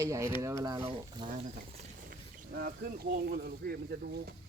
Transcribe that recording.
ใหญ่เลยแล้วเวลาเราหานะครับ ขึ้นโครงเลยลูกพี่มันจะดู